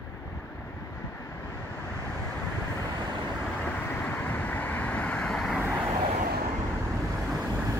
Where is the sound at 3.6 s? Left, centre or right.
Left.